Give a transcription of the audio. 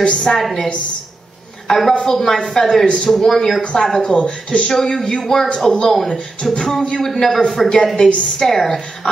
Your sadness. I ruffled my feathers to warm your clavicle, to show you you weren't alone, to prove you would never forget they stare.